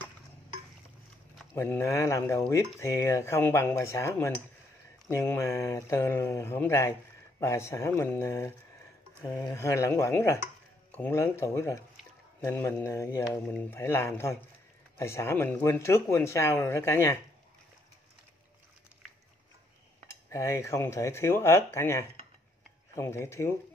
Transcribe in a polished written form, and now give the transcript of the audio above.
Mình làm đầu bếp thì không bằng bà xã mình, nhưng mà từ hôm nay bà xã mình hơi lẩn quẩn rồi, cũng lớn tuổi rồi, nên mình giờ mình phải làm thôi. Bà xã mình quên trước quên sau rồi đó cả nhà. Đây, không thể thiếu ớt cả nhà, không thể thiếu.